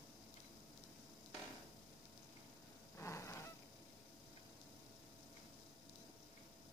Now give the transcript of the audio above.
(no speech)